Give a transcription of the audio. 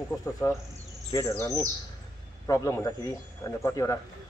कस्तो छ, बेडहरूमा पनि प्रब्लम हुँदाखेरि अन्त कतिवटा।